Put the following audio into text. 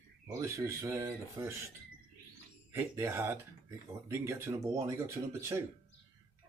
Well, this was the first hit they had. It didn't get to number one, it got to number two.